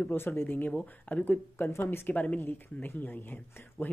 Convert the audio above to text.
Processor दे देंगे वो, अभी कोई कंफर्म इसके बारे में लीक नहीं आई है। वहीं।